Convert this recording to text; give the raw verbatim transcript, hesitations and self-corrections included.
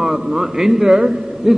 Paramatma entered this.